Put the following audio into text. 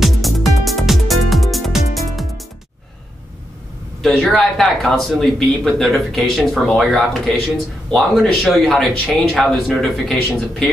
Does your iPad constantly beep with notifications from all your applications? Well, I'm going to show you how to change how those notifications appear.